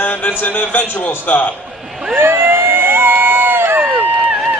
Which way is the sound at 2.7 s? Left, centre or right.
Right.